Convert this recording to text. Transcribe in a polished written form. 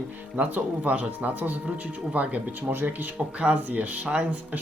Na co uważać, na co zwrócić uwagę, być może jakieś okazje,